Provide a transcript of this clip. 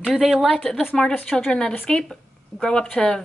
Do they let the smartest children that escape grow up to